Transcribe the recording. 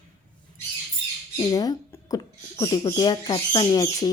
இதை குட்டி குட்டியாக கட் பண்ணியாச்சு.